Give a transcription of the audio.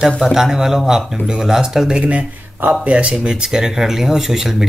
Step बताने वाला हूँ, आपने वीडियो को लास्ट तक देखना है। आप भी ऐसी इमेज क्रिएट कर लिए और सोशल मीडिया।